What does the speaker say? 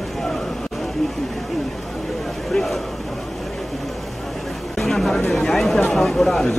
న్యాయం చేస్తామని కూడా.